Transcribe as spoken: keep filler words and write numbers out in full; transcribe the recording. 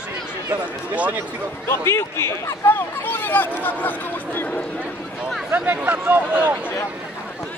Jeszcze nie chwilę. Do piłki! Zemek za tobą!